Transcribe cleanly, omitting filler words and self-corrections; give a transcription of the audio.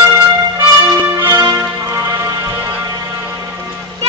(no speech)